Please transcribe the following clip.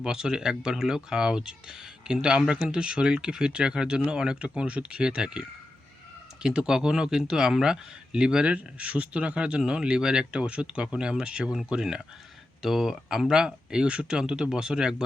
বছরে একবার হলেও খাওয়া উচিত। কিন্তু আমরা কিন্তু শরীরকে ফিট রাখার জন্য অনেক রকম ওষুধ খেয়ে থাকি, কিন্তু কখনও কিন্তু আমরা লিভারের সুস্থ রাখার জন্য লিভারের একটা ওষুধ কখনোই আমরা সেবন করি না। তো আমরা এই ওষুধটি অন্তত বছরে একবার।